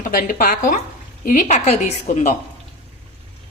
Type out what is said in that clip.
ఉంటుందండి పాకం. ఇవి పక్కకు తీసుకుందాం.